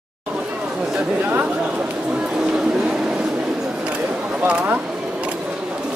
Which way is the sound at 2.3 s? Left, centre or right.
Centre.